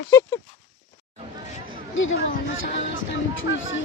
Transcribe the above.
দিতে পারবো না, সারা রাস্তা আমি ছুঁইছি।